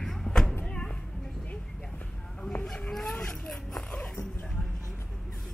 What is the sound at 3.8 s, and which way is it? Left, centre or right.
Dog, left.